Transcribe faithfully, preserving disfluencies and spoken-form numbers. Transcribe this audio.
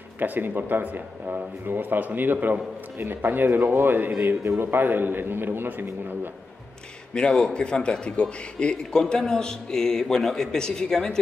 Casi en importancia. Uh, y luego Estados Unidos, pero en España, desde luego, de, de Europa, el, el número uno sin ninguna duda. Mirá vos, qué fantástico. Eh, contanos, eh, bueno, específicamente.